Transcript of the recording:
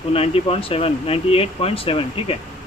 तो 90.7, 98.7, ठीक है।